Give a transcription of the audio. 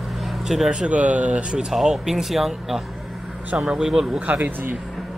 这边是个水槽、冰箱啊，上面微波炉、咖啡机。